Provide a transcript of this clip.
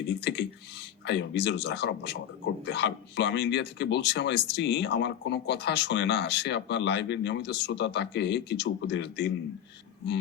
দিক থেকে আইয়ামে বীজের রোজা রাখার অভ্যাস আমাদের করতে হবে। আমি ইন্ডিয়া থেকে বলছি, আমার স্ত্রী আমার কোনো কথা শোনে না, সে আপনার লাইভের নিয়মিত শ্রোতা, তাকে কিছু উপদেশ দিন।